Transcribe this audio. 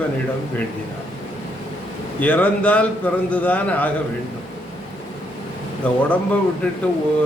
இறைவனிடம் வேண்டினார். இறந்தால் பிறந்துதான் ஆக வேண்டும். இந்த உடம்பை விட்டுட்டு.